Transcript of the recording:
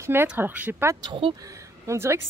Mètres. Alors je sais pas trop, on dirait que